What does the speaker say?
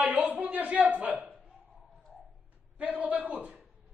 Eu spun de jertfă. Petru a tăcut.